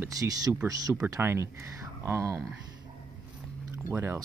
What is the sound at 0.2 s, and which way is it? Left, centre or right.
Speech, right.